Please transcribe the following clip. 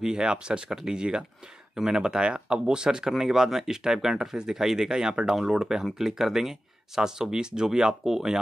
भी है, आप सर्च कर लीजिएगा जो मैंने बताया। अब वो सर्च करने के बाद में इस टाइप का इंटरफेस दिखाई देगा। यहाँ पर डाउनलोड पे हम क्लिक कर देंगे। 720 जो भी आपको यहाँ।